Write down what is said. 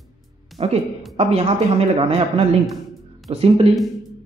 Okay, अब यहाँ पे हमें लगाना है अपना लिंक। तो सिंपली